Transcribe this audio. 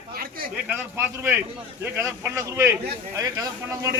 1005 रुपये, 1050 रुपये, 1050.